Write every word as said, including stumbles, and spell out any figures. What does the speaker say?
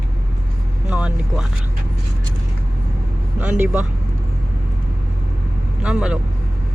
นอนดีกว่า นอนดีบ่ นอนบ่ลูก